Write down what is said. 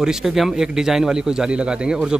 और इस पर भी हम एक डिजाइन वाली कोई जाली लगा देंगे। और जो